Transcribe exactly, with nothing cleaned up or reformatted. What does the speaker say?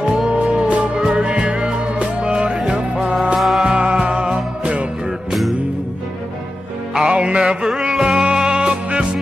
Over you, but if I ever do, I'll never love this.